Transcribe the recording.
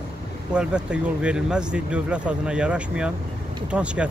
Bu əlbəttə yol verilməzdir, dövlət adına yaraşmayan, utanc gətirən.